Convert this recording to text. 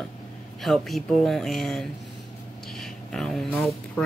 help people, and I don't know.